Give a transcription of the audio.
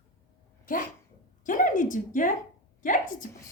Gel. Gel anneciğim gel. Gel cici kuş.